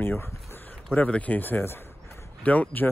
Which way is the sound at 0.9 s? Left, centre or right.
Left.